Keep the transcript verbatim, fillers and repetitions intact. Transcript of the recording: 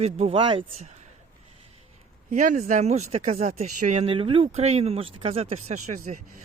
Відбувається. Я не знаю, можете казати, що я не люблю Україну, можете казати все, що